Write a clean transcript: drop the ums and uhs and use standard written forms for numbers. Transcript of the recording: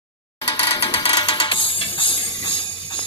(no speech)